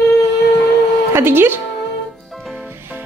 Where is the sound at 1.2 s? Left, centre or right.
Right.